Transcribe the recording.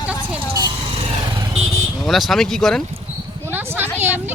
একটা ছেলে। ওনার স্বামী কি করেন? ওনার স্বামী এমনি।